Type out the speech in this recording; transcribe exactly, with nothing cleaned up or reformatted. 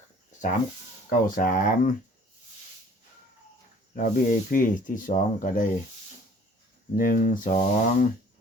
สามเก้าสาม แล้ว วี ไอ พี ที่สองก็ได้ หนึ่งสอง